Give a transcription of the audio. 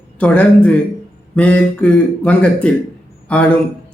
தொடர்ந்து மேற்கு வங்கத்தில் ஆளும்.